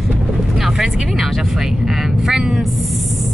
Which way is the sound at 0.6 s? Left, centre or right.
Centre.